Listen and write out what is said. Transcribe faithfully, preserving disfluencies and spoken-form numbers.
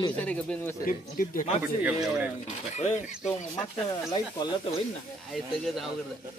तो मागचा लाईट खोलला तर होईल ना. सगळं अवघड झालं.